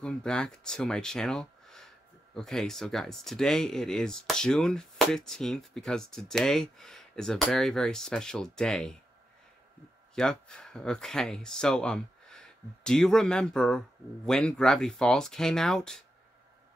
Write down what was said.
Welcome back to my channel. Okay, so guys, today it is June 15th because today is a very, very special day. Yep, okay, so, do you remember when Gravity Falls came out?